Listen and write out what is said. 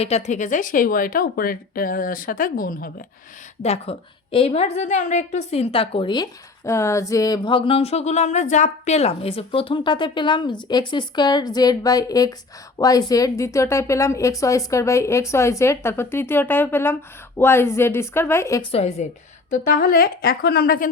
ওয়াইটা থেকে যায়, সেই ওয়াইটা উপরের সাথে গুণ হবে। দেখো, এইবার যদি আমরা একটু চিন্তা করি যে ভগ্নাংশগুলো আমরা যা পেলাম, এই যে প্রথমটাতে পেলাম x square z by x y z, দ্বিতীয়টায় পেলাম x y square by x y z, তারপর তৃতীয়টায় পেলাম y z square by x y z। তো তাহলে এখন আমরা কিন্তু